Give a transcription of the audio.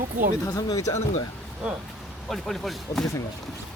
우리 다섯 명이 짜는 거야. 어. 빨리 빨리 빨리. 어떻게 생각해?